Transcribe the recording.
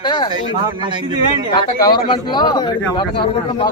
గత గవర్నమెంట్ లో.